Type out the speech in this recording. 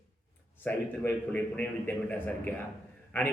सावित्रीबाई फुले पुणे विद्यापीठासारख्या आणि.